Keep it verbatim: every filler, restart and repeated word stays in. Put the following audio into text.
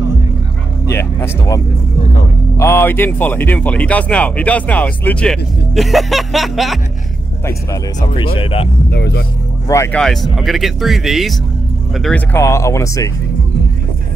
Yeah, that's the one. Oh, he didn't follow. He didn't follow. He does now. He does now. It's legit. Thanks for that, Lewis. I appreciate that. No worries, mate. Right, guys, I'm gonna get through these, but there is a car I wanna see.